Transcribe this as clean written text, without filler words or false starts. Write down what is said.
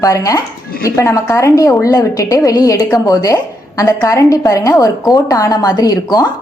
பாருங்க, இப்போ நம்ம கரண்டியை உள்ள விட்டுட்டு வெளியே எடுக்கும் போது அந்த கரண்டி பாருங்க ஒரு கோட் ஆன மாதிரி இருக்கும்.